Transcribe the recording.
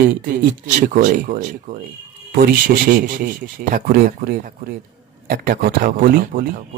ইচ্ছে করে। পরিশেষে ঠাকুরের একটা কথা বলি।